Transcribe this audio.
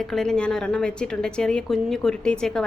അടുക്കളയിൽ ഞാൻ ഒരെണ്ണം വെച്ചിട്ടുണ്ട്. ചെറിയ കുഞ്ഞു കുരുട്ടീച്ചയൊക്കെ.